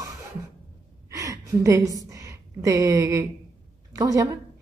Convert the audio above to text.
De, ¿cómo se llama?